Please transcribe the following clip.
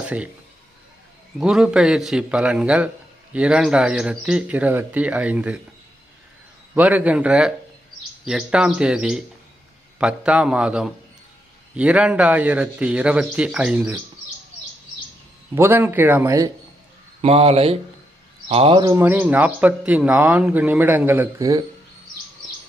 குரு பெயர்ச்சி பலன்கள் 2025 வருகின்ற 8ஆம் தேதி 10ஆம் மாதம் 2025 புதன்கிழமை மாலை 6:44.